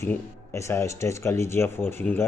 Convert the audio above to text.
ऐसा स्ट्रेच कर लीजिए फोर फिंगर।